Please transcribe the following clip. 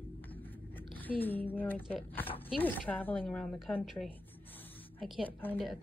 Where is it? He was traveling around the country. I can't find it at